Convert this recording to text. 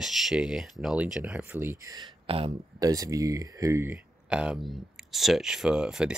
Share knowledge, and hopefully those of you who search for this.